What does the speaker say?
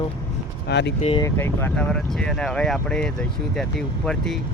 આ રીતે કંઈક વાતાવરણ છે અને હવે આપણે જઈશું ત્યાંથી ઉપરથી.